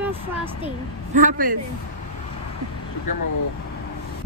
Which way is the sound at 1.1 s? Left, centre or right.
Right.